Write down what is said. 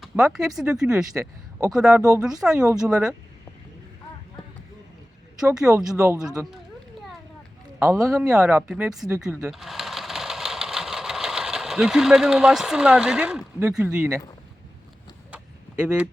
Bak hepsi dökülüyor işte. O kadar doldurursan yolcuları. Çok yolcu doldurdun. Allah'ım ya Rabbim, hepsi döküldü. Dökülmeden ulaşsınlar dedim, döküldü yine. Evet.